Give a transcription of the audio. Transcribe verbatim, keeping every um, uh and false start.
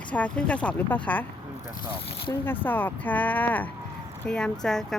ชาครึ่งกระสอบหรือเปล่าคะ ครึ่งกระสอบ ครึ่งกระสอบค่ะ พยายามจะก